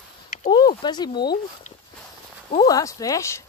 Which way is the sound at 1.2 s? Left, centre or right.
Left.